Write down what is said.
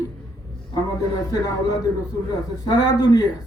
আমাদের আছেন, আওলাদের রসুলরা আছে, সারা দুনিয়া।